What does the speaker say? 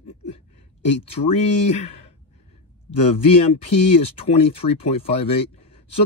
83. The VMP is 23.58. So